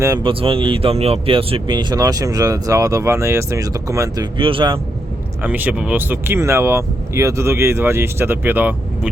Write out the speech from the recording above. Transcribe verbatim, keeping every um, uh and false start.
Bo dzwonili do mnie o pierwszej pięćdziesiąt osiem, że załadowany jestem i że dokumenty w biurze, a mi się po prostu kimnęło i o drugiej dwadzieścia dopiero.